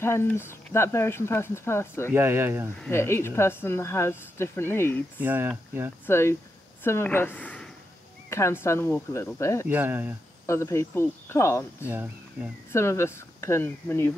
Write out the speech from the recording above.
Depends. That varies from person to person. Yeah, each person has different needs. So some of us can stand and walk a little bit. Other people can't. Some of us can manoeuvre.